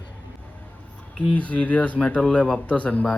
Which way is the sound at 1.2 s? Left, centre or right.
Left.